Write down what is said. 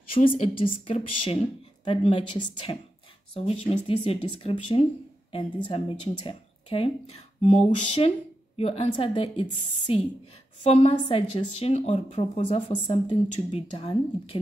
Choose a description that matches term. So which means this is your description and these are matching term. Okay. Motion, your answer there is C. Formal suggestion or proposal for something to be done. It can